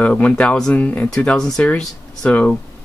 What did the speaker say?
1000 and 2000 series. So.